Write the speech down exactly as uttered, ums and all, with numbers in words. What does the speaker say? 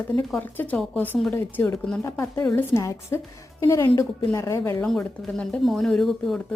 പിന്നെ കുറച്ച് ചോക്കോസും കൂടെ വെച്ച് കൊടുക്കുന്നുണ്ട്. അപ്പോൾ അത്രയേ ഉള്ളൂ സ്നാക്സ്. പിന്നെ രണ്ട് കുപ്പി നിറയെ വെള്ളം കൊടുത്തു വിടുന്നുണ്ട്. മോന് ഒരു കുപ്പി കൊടുത്തു.